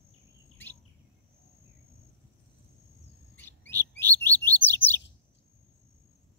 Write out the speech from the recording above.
(no speech)